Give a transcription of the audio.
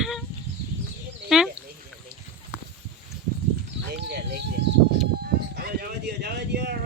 હે? લઈ.